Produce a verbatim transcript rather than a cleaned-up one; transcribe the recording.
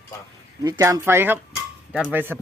มีจานไฟครับ จานไฟส